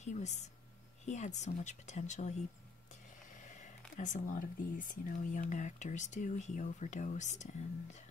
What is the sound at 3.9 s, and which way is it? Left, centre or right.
Speech, left.